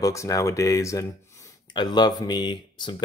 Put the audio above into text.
Books nowadays, and I love me some